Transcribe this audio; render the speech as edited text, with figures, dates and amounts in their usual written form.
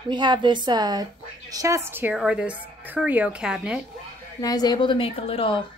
We have this chest here, or this curio cabinet, and I was able to make a little